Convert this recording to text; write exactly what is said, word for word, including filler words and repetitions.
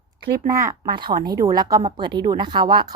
คลิปหน้ามาถอนให้ดูแล้วก็มาเปิดให้ดูนะคะว่า